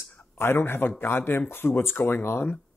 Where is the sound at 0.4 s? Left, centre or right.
Left.